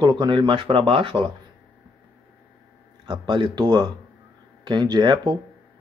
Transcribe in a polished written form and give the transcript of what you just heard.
Colocando ele mais para baixo, olha lá. A Palythoa Candy Apple.